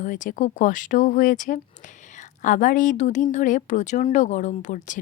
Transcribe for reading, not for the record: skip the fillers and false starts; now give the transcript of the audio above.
হয়েছে, খুব কষ্টও হয়েছে। আবার এই দুদিন ধরে প্রচণ্ড গরম পড়ছে।